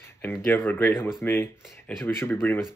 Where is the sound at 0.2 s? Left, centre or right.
Centre.